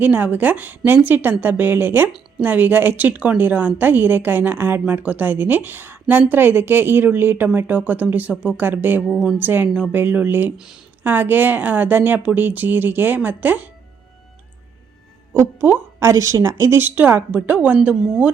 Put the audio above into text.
ನಾವೀಗ ನೆನೆಸಿಟ್ಟಂಥ ಬೇಳೆಗೆ ನಾವೀಗ ಹೆಚ್ಚಿಟ್ಕೊಂಡಿರೋ ಅಂಥ ಹೀರೆಕಾಯಿನ ಆ್ಯಡ್ ಮಾಡ್ಕೋತಾ ಇದ್ದೀನಿ. ನಂತರ ಇದಕ್ಕೆ ಈರುಳ್ಳಿ, ಟೊಮೆಟೊ, ಕೊತ್ತಂಬರಿ ಸೊಪ್ಪು, ಕರಿಬೇವು, ಹುಣಸೆಹಣ್ಣು, ಬೆಳ್ಳುಳ್ಳಿ, ಹಾಗೆ ಧನಿಯಾ ಪುಡಿ, ಜೀರಿಗೆ ಮತ್ತು ಉಪ್ಪು, ಅರಿಶಿನ ಇದಿಷ್ಟು ಹಾಕ್ಬಿಟ್ಟು ಒಂದು 3